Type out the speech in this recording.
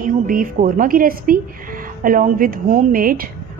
हूँ बीफ कोरमा की recipe along with home made.